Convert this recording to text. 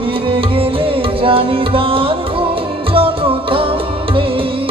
ফিরে গেলে জানি তার গুঞ্জন থামবে।